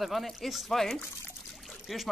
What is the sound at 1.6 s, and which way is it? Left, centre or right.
Pour, centre.